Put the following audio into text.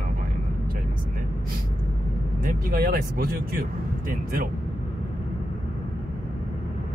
あかんようになっちゃいますね。燃費がやばいです。59.0。